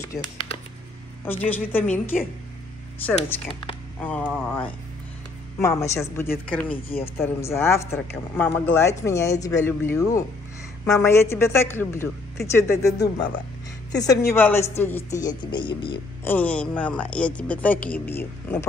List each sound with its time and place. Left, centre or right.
0.0 s speech: centre
6.7 s speech: left
7.2 s speech: centre
14.3 s speech: centre